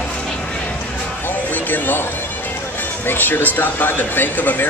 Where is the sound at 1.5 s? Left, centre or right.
Left.